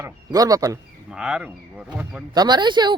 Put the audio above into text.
ગોર બાપાનું. મારું ગોરબાપાનું. તમારે છે એવું?